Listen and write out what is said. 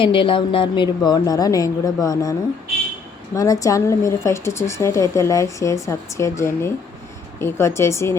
అండి, ఎలా ఉన్నారు మీరు? బాగున్నారా? నేను కూడా బాగున్నాను. మన ఛానల్ మీరు ఫస్ట్ చూసినట్టయితే like, share, subscribe చేయండి. ఇక వచ్చేసి.